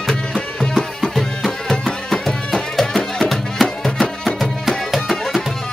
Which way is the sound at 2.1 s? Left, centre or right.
Centre.